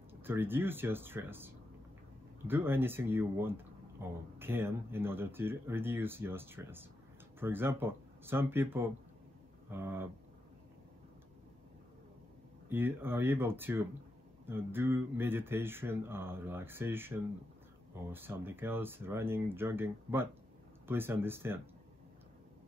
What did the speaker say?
To reduce your stress, do anything you want or can in order to reduce your stress. For example, some people are able to do meditation, relaxation, or something else, running, jogging, but please understand,